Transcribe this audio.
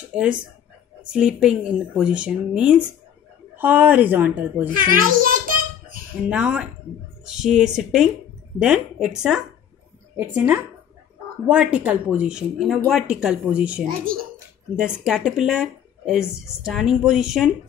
Is sleeping in position, means horizontal position. And now she is sitting, then it's in a vertical position, in a vertical position. This caterpillar is standing position.